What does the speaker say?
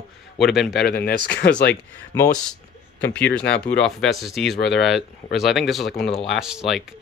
would have been better than this, because like most computers now boot off of SSDs where they're at, whereas I think this was like one of the last like